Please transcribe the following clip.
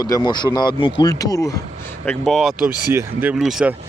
Будемо, що на одну культуру, як багато всі, дивлюся.